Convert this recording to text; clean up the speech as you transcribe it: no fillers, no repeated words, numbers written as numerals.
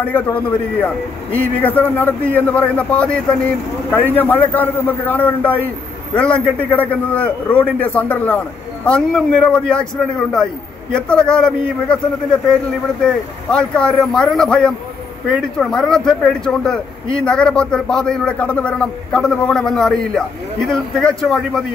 പണികൾ തുടർന്നു വരികയാണ്. ഈ വികസനം നടത്തി എന്ന് പറയുന്ന പാതയിൽ തന്നെയും കഴിഞ്ഞ മഴക്കാലത്ത് നമുക്ക് കാണുവാനുണ്ടായി, വെള്ളം കെട്ടിക്കിടക്കുന്നത് റോഡിന്റെ സെന്ററിലാണ്. അന്നും നിരവധി ആക്സിഡന്റുകൾ ഉണ്ടായി. എത്ര കാലം ഈ വികസനത്തിന്റെ പേരിൽ ഇവിടുത്തെ ആൾക്കാർ മരണഭയം മരണത്തെ പേടിച്ചുകൊണ്ട് ഈ നഗരപാതയിലൂടെ കടന്നു വരണം, കടന്നു പോകണമെന്ന് അറിയില്ല. ഇതിൽ തികച്ചും അഴിമതി.